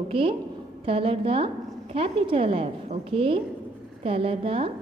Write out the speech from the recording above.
Okay, color the capital F. Okay, color the